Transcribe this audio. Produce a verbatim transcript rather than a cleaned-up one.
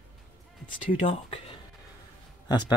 It's too dark. That's better.